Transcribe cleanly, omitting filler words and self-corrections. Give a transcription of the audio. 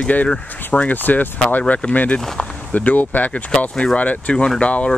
Gator spring assist, highly recommended. The dual package cost me right at $200.